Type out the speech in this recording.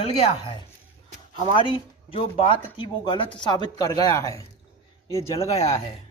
जल गया है, हमारी जो बात थी वो गलत साबित कर गया है, ये जल गया है।